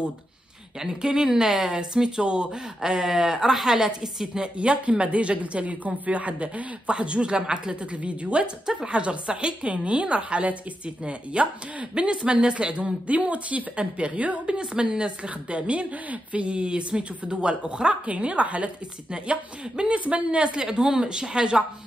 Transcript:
يعني كاينين سميتو رحلات استثنائية كما déjà قلت لكم في واحد جوج لا مع ثلاثة الفيديوهات. حتى في الحجر الصحي كاينين رحلات استثنائية بالنسبة للناس اللي عندهم des motifs impérieux، وبالنسبة للناس اللي خدامين في سميتو في دول أخرى كاينين رحلات استثنائية. بالنسبة للناس اللي عندهم شي حاجة.